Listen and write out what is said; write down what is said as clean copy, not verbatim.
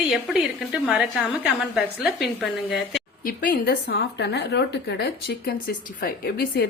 எப்படி இருக்குன்ட்டு மறக்காம கமெண்ட் பாக்ஸ்ல பின் பண்ணுங்க. இப்போ இந்த சாஃப்டான ரோட்டு கடை சிக்கன் 65 எப்படி.